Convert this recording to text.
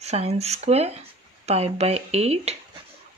Sine square pi by 8.